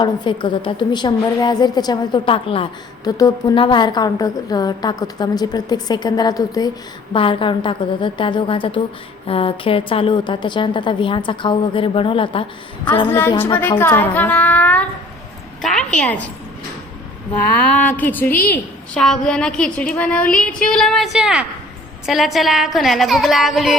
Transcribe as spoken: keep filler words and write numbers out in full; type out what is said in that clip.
काढून फेकत होता. तुम्ही शंभर वेळा जरी त्याच्यामध्ये तो टाकला तर तो पुन्हा बाहेर काढून टाक टाकत होता. म्हणजे प्रत्येक सेकंदाला तो ते बाहेर काढून टाकत होता. त्या दोघांचा तो खेळ चालू होता. त्याच्यानंतर आता विहानचा खाऊ वगैरे बनवला होता. चला म्हणजे विहानला खाऊ चारावा. काय आज? वा, खिचडी, साबुदाणा खिचडी बनवली चिवला माझ्या. चला चला, कोणाला भूक लागली?